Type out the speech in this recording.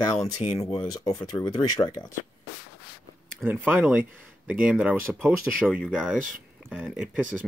Balentien was 0 for 3 with 3 strikeouts. And then finally, the game that I was supposed to show you guys, and it pisses me